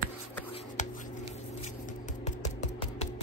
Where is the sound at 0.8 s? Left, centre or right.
Centre.